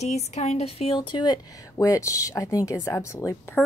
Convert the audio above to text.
50s kind of feel to it, which I think is absolutely